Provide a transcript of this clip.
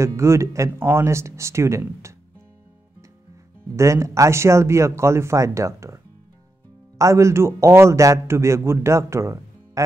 A good and honest student. Then I shall be a qualified doctor. I will do all that to be a good doctor.